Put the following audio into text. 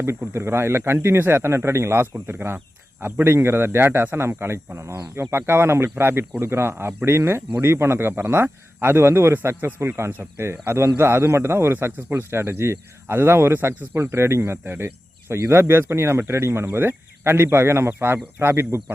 Profit கொடுத்துருக்குறான், இல்லை கண்டினியூஸாக எத்தனை ட்ரேடிங் லாஸ் கொடுத்துருக்குறான் அப்படிங்கிறத டேட்டாஸை நம்ம கலெக்ட் பண்ணணும். இவன் பக்காவாக நம்மளுக்கு ப்ராஃபிட் கொடுக்குறான் அப்படின்னு முடிவு பண்ணதுக்கப்புறம் தான் அது வந்து ஒரு சக்ஸஸ்ஃபுல் கான்செப்ட்டு. அது மட்டும் தான் ஒரு சக்ஸஸ்ஃபுல் ஸ்ட்ராட்டஜி, அதுதான் ஒரு successful trading method. So இதை பேஸ் பண்ணி நம்ம ட்ரேடிங் பண்ணும்போது கண்டிப்பாகவே நம்ம ப்ராஃபிட் புக்.